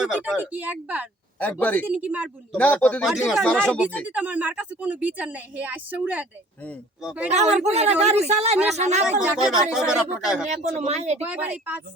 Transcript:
কি একবার? একবারই। প্রতিদিন কি মারবো নি? না, প্রতিদিন কি মারা সম্ভব নেই। বিচার দিতে আমার মার কাছে কোনো বিচার নাই, হে আইসা উড়ায় দেয়। আমার পোলারা গাড়ি চালায়, নেশা না করলে গাড়ি চালাইবো কয়বার আপনার গায়ে হাত কেমনে? কোনো মায়ে কয়বার এই পাঁচ।